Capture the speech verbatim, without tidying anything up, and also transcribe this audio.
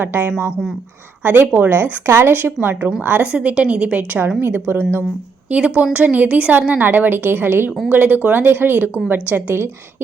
கட்டாயமாகும். அதேபோல ஸ்காலர்ஷிப் மற்றும் அரசு திட்ட நிதி பெற்றாலும் இது பொருந்தும். இது போன்ற நிதி சார்ந்த நடவடிக்கைகளில் உங்களது குழந்தைகள் இருக்கும் பட்சத்தில்.